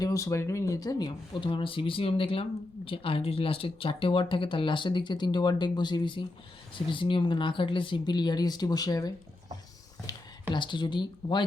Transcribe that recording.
এবং সুপারলেটিভ ইংরেজিতে নিয়ম। প্রথমে আমরা সিভিসি নিয়ম দেখলাম যে আর যদি লাস্টে চারটে ওয়ার্ড থাকে, তাহলে লাস্টের দিক থেকে তিনটে ওয়ার্ড দেখবো সিভিসি। সিভিসি নিয়ম না খাটলে সিম্পল EREST বসে যাবে। লাস্টে যদি ওয়াই।